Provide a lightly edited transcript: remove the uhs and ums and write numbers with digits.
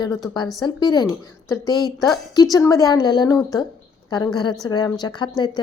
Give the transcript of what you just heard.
होतं पार्सल बिर्याणी, तर ते इथं किचनमध्ये आणलेलं नव्हतं, कारण घरात सगळे आमच्या खात नाहीत.